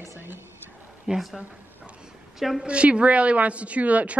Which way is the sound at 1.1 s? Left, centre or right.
Right.